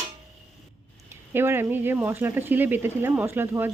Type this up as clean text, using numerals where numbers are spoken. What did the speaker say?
এবার আমি যে মশলাটা শিলে বেটেছিলাম, মশলা ধোয়া।